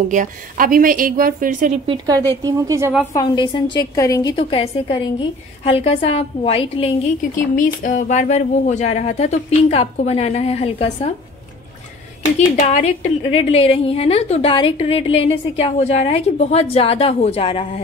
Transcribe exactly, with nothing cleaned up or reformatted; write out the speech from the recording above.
गया। अभी मैं एक बार फिर से रिपीट कर देती हूँ कि जब आप फाउंडेशन चेक करेंगी तो कैसे करेंगी। हल्का सा आप वाइट लेंगी क्योंकि मिस बार बार वो हो जा रहा था, तो पिंक आपको बनाना है हल्का सा, क्योंकि डायरेक्ट रेड ले रही है ना, तो डायरेक्ट रेड लेने से क्या हो जा रहा है कि बहुत ज़्यादा हो जा रहा है।